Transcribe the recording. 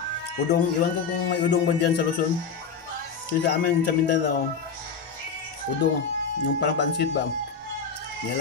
Udong, iwan ko kung may udong ba dyan sa Luzon. Kasi sa amin, sa Mindanao, udong, yung parang pansit ba?